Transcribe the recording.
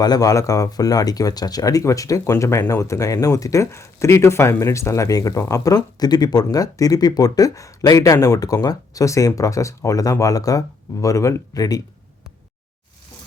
வாழைக்காய் ஃபுல்லாக அடுக்கி வச்சாச்சு. அடுக்கி வச்சுட்டு கொஞ்சமாக எண்ணெய் ஊற்றுங்க. எண்ணெய் ஊற்றிட்டு 3 to 5 minutes நல்லா வேகட்டும். அப்புறம் திருப்பி போடுங்க. திருப்பி போட்டு லைட்டாக எண்ணெய் விட்டுக்கோங்க. So same process, அவ்வளோதான், வாழைக்காய் வறுவல் ரெடி.